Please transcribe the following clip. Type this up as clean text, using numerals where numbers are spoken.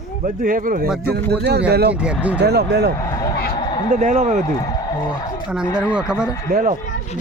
બધું હે પેલું બધું પોચું. ડેલોપ. રેક્ઝિન. ડેલોપ, ડેલોપ, અંદર ડેલોપ હે બધું. હોવે. અને અંદર શું હોય ખબર હે? ડેલોપ.